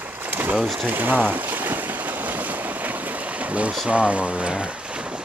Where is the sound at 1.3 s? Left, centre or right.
Right.